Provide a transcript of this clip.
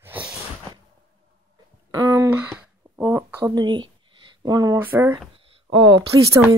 Well, Call of Duty Modern Warfare. Oh, please tell me.